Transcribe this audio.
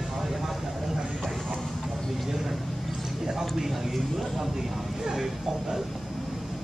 ហើយហើយដឹងថាវាបែកអស់ពីយើងណាអស់ពីហើយមើលអស់ពីហើយពេលផុសទៅ។